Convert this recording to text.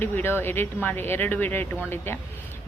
Video edit ಮಾಡಿ ಎರಡು video ಇಟ್ಕೊಂಡಿದ್ದೆ.